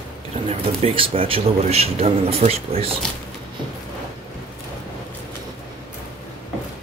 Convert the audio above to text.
Get in there with a big spatula, what I should have done in the first place.